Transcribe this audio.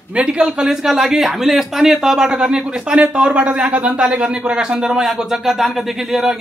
Medical कलेजका लागि हामीले स्थानीय तहबाट गर्ने, स्थानीय तौरबाट यहाँका जनताले गर्ने कुराका सन्दर्भमा यहाँको जग्गा दानकादेखि लिएर।